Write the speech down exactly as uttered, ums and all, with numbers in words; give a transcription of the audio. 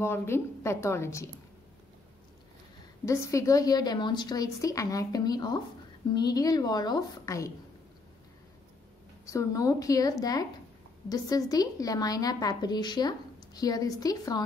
Involved in pathology. This figure here demonstrates the anatomy of medial wall of eye. So note here that this is the lamina papyracea, here is the front.